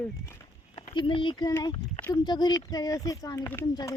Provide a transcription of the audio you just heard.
ती म्हणली का नाही, तुमच्या घरी इतका दिवस येतो आम्ही की तुमच्या घरी.